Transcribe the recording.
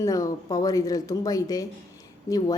Power ಇದರಲ್ಲಿ ತುಂಬ ಇದೆ. ನೀವು.